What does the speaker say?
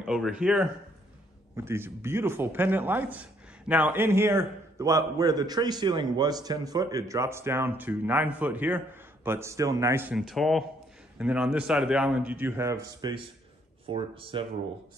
Over here with these beautiful pendant lights. Now in here, where the tray ceiling was 10 foot, it drops down to 9 foot here, but still nice and tall. And then on this side of the island, you do have space for several